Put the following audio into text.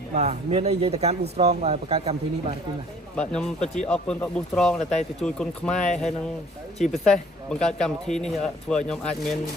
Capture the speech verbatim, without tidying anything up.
បាទមានអីនិយាយទៅកាន់ Boost Strong បាទបង្កើតកម្មវិធីនេះបាទគុណណា បាទខ្ញុំពិតជាអរគុណដល់ Boost Strong ដែលតែទៅជួយគុនខ្មែរហើយនឹងជាពិសេសបង្កើតកម្មវិធីនេះធ្វើឲ្យខ្ញុំអាចមាន។